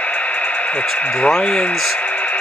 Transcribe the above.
That's Brian's.